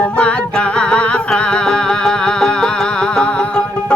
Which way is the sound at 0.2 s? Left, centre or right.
Left.